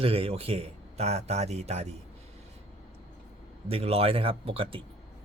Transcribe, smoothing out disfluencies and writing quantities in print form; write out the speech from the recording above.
เลยโอเค ตาดีตาดี ดึง100นะครับ ปกติ